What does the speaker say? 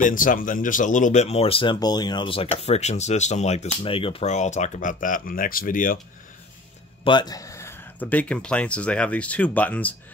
Been something just a little bit more simple, you know, just like a friction system like this MegaPro. I'll talk about that in the next video. But the big complaints is they have these two buttons.